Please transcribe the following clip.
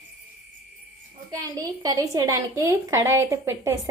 Okay అండి, curry చేయడానికి కడాయి అయితే పెట్టేసాను.